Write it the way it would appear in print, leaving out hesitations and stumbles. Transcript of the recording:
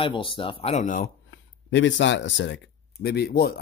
stuff. I don't know. Maybe it's not acidic. Maybe, well,